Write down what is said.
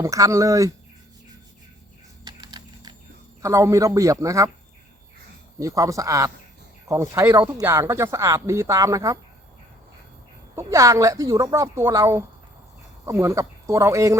ำคัญเลย ถ้าเรามีระเบียบนะครับ มีความสะอาดของใช้เราทุกอย่างก็จะสะอาดดีตามนะครับ ทุกอย่างแหละที่อยู่รอบๆตัวเรา ก็เหมือนกับตัวเราเอง